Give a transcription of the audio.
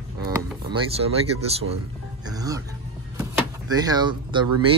I might get this one. And look, they have the remaining.